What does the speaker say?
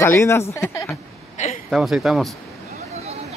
Salinas. Estamos ahí, estamos.